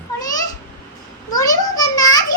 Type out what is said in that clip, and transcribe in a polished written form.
আরে, দড়ি বাঁধা না।